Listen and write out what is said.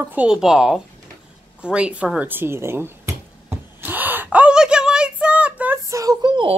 Cool ball. Great for her teething. Oh, look, it lights up. That's so cool.